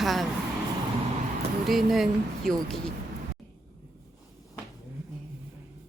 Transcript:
우리는 여기.